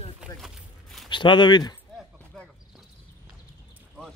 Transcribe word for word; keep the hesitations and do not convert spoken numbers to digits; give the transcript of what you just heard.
Šta da vidim? E, pa pobegao.